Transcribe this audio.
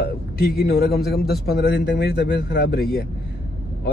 ठीक ही नहीं हो रहा, कम से कम 10-15 दिन तक मेरी तबीयत ख़राब रही है।